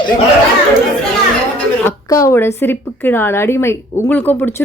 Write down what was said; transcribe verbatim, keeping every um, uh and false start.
அக்காவோட சிரிப்புக்கு நான் அடிமை. உங்களுக்கும் பிடிச்சி.